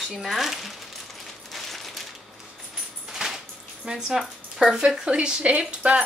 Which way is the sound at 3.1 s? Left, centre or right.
Centre.